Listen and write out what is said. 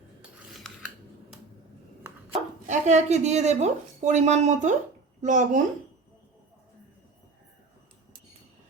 একে একে দিয়ে দেব পরিমাণ মতো লবণ।